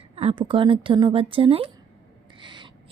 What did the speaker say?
আপুকে অনেক ধন্যবাদ জানাই।